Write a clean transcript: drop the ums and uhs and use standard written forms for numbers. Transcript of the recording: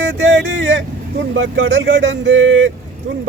தேடிய துன்பக் கடல் கடந்து துன்ப.